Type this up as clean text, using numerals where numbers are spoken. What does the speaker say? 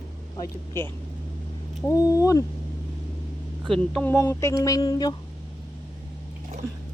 หอยจุ๊บแจง พูน ขึ้นตรงมงเต็งเมงอยู่